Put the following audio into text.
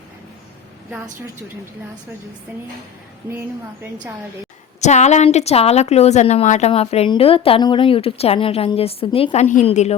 Last వరకు చూడండి. Last వరకు చూస్తేనే నేను మా ఫ్రెండ్ చాలా చాలా అంటే చాలా క్లోజ్ అన్నమాట మా ఫ్రెండ్. తను కూడా YouTube channel run చేస్తుంది, కానీ హిందీలో.